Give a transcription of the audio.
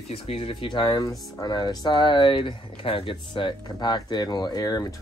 If you squeeze it a few times on either side, it kind of gets compacted and a little air in between.